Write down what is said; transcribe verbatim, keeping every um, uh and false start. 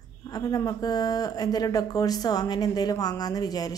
അപ്പോൾ നമുക്ക് എന്തെങ്കിലും ഡെക്കേഴ്സോ അങ്ങനെ എന്തെങ്കിലും വാങ്ങാമെന്ന് വിചാരിച്ചു.